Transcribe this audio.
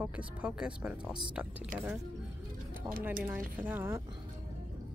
Hocus Pocus, but it's all stuck together. $12.99 for that.